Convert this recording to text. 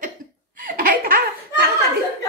এই তাড়াতাড়ি।